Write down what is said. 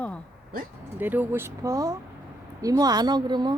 네? 내려오고 싶어? 이모 안 와 그러면?